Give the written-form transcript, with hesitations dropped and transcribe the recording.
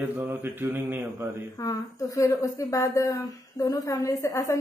दोनों की ट्यूनिंग नहीं हो पा रही है। हाँ, तो फिर उसके बाद दोनों फैमिली से ऐसा।